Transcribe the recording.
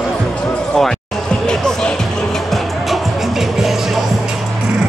All right.